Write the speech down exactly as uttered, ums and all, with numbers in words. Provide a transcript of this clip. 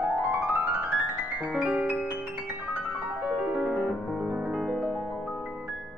(no speech)